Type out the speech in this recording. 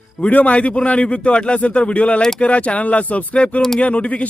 Video माहितीपूर्ण आणि उपयुक्त वाटला असेल तर व्हिडिओला लाईक करा, चॅनलला सबस्क्राईब करून घ्या, नोटिफिकेशन.